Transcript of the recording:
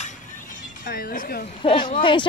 All right, let's go. All right,